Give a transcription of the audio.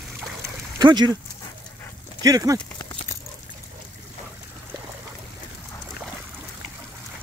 Come on, Judah. Judah, come on.